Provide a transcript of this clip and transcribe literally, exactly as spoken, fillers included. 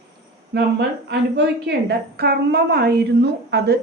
നമ്മൾ അനുഭവിക്കേണ്ട കർമ്മമായിരുന്നു അത്.